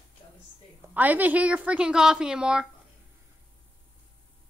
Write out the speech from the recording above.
Gotta stay humble. I even hear your freaking coughing anymore.